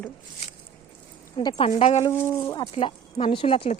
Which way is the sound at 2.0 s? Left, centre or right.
Left.